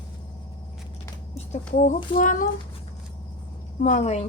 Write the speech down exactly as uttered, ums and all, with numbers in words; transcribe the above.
Ось такого плану. Маленький.